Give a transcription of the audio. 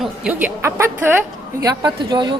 여기 아파트? 여기 아파트죠.